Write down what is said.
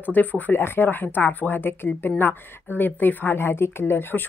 تضيفوا في الأخير راح تعرفوا هذيك البنه اللي تضيفها لهذيك الحشوه.